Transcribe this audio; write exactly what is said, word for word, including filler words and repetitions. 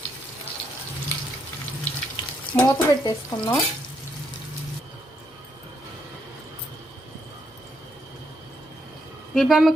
మూత పెట్టేసుకుందాం. ఉల్లిపాయ.